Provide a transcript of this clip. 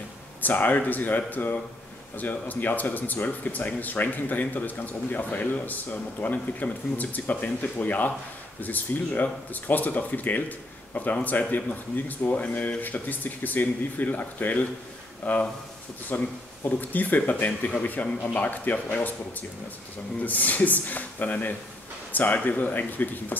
Zahl, die sich halt, also aus dem Jahr 2012 gibt es ein eigenes Ranking dahinter, da ist ganz oben die AVL als Motorenentwickler mit 75 Patente pro Jahr. Das ist viel, ja, das kostet auch viel Geld. Auf der anderen Seite, ich habe noch nirgendwo eine Statistik gesehen, wie viel aktuell sozusagen produktive Patente habe ich am Markt, die auch Euros produzieren. Ja, sozusagen. Das ist dann eine Zahl, die eigentlich wirklich interessant ist.